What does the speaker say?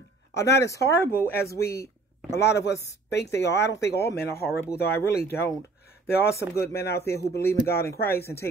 are not as horrible as a lot of us think they are. I don't think all men are horrible, though. I really don't. There are some good men out there who believe in God and Christ and take